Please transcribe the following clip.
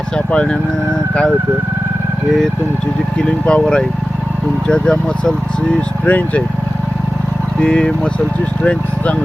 अशा पाळण्यानं काय होतं की तुमची जी किलिंग पॉवर आहे, तुमच्या ज्या मसलची स्ट्रेंथ आहे, ती मसलची स्ट्रेंथ चांगली.